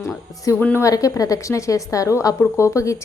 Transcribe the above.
శివుని వరకే ప్రదక్షిణ చేస్తారు. అప్పుడు కోపగించి.